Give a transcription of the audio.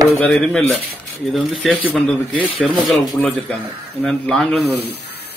வேற எதுவுமே இல்லை. இது வந்து சேஃப்டி பண்றதுக்கு தெர்மோகால் உள்ள வச்சிருக்காங்க. என்னன்னு லாங்ல இருந்து வருது.